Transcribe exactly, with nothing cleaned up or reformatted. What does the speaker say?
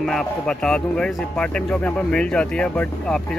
मैं आपको बता दूं गाइस, ये part time job यहाँ पर मिल जाती है, बट आपकी।